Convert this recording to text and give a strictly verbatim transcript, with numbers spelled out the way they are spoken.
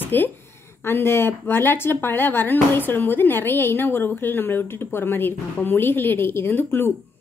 அந்த வரலாற்றில் பல வரன்முறை சொல்லும்போது நிறைய இன உறவுகள் நம்மளை விட்டுட்டு போகிற மாதிரி இருக்கும். அப்போ மொழிகளிடையே இது வந்து க்ளூ.